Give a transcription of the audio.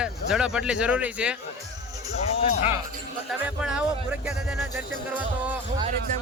ઝડપ એટલી જરૂરી છે. તો તમે પણ આવો ભૂરખિયા દાદાના દર્શન કરવા. તો આ રીતના.